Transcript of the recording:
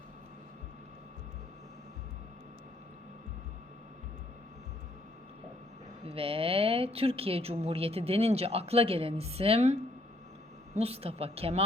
Ve Türkiye Cumhuriyeti denince akla gelen isim Mustafa Kemal.